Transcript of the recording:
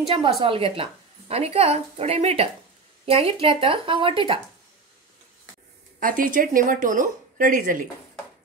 Chamba soul घेतला आनीक थोडें मीठ. ह्या इतलें आतां हांव वाटिता. आतां ही चटणी वांटून रेडी जाली.